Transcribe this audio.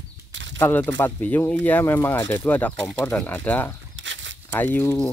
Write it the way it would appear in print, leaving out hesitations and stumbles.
Kalau tempat Biyung iya memang ada dua, ada kompor dan ada kayu.